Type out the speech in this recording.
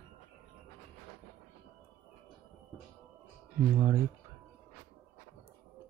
What if?